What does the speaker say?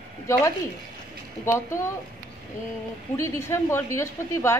জবাদি গত 20 ডিসেম্বর বৃহস্পতিবার।